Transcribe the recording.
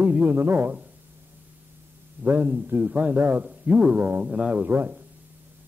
Leave you in the north than to find out you were wrong and I was right.